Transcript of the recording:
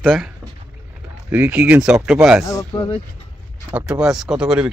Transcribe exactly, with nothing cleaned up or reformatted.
তা তুমি কি কিনছো? অক্টোপাস? অক্টোপাস কত করে?